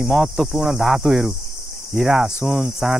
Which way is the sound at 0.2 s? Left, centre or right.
Centre.